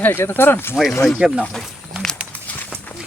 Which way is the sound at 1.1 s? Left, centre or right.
Centre.